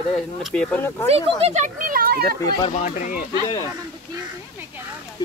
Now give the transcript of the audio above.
इन्होंने पेपर चीकू की चटनी लाओ। इधर पेपर बांट रही है।